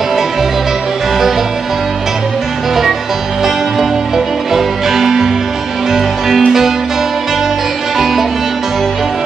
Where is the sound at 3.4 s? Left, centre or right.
Centre.